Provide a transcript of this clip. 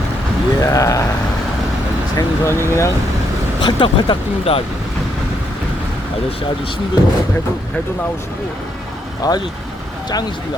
이야, 생선이 그냥 팔딱팔딱 뜁니다. 아주. 아저씨 아주 힘도 좋고 배도 나오시고 아주 짱이십니다.